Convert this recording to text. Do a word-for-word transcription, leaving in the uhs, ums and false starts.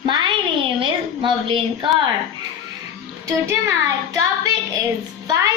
My name is Mavleen Kaur. Today my topic is why.